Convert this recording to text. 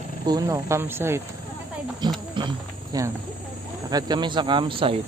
Puno, campsite. Yan. Akit kami sa campsite.